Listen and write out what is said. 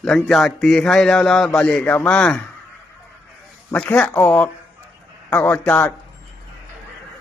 หลังจากตีไข่แล้ว แล้วบาดนี้ก็มาแคะออก เอาออกจาก